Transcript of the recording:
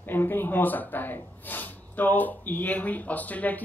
कहीं ना कहीं हो सकता है। तो ये हुई ऑस्ट्रेलिया की।